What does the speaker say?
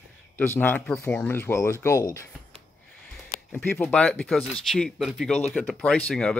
does not perform as well as gold. And people buy it because it's cheap, but if you go look at the pricing of